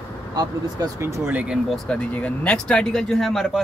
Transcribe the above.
आप लोग इसका स्क्रीनशॉट लेके इनबॉक्स कर दीजिएगा। नेक्स्ट आर्टिकल जो है हमारे पास।